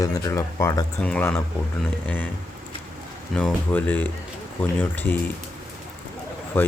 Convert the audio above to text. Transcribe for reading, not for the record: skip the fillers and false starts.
എന്നിട്ടുള്ള പടക്കങ്ങളാണ് പൊട്ടുന്നത്. Naufal, Kunjutty.